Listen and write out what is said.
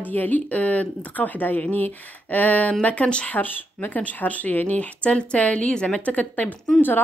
ديالي دقه واحدة، يعني ما كنشحرش يعني حتى التالي، زعما حتى كطيب الطنجره.